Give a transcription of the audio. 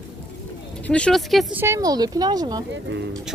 Şimdi şurası kesin şey mi oluyor? Plaj mı?